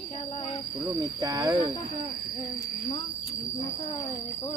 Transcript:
Kuv lub Mes Kas.